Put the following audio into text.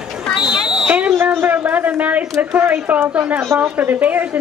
And number 11, Maddox McCrory, falls on that ball for the Bears.